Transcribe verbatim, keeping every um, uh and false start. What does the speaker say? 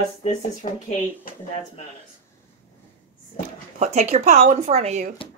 This is from Kate, and that's Mona's. So. Put, take your pile in front of you.